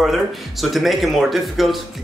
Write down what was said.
Further. So to make it more difficult,